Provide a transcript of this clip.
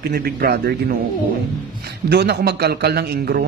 Pinoy Big Brother, Ginoo ko. Doon ako magkalkal ng ingro.